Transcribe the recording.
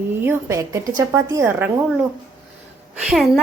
അയ്യോ, പാക്കറ്റ് ചപ്പാത്തി ഇറങ്ങുള്ളൂ. എന്നാ.